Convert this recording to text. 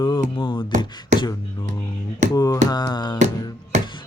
মোদের জন্য উপহার।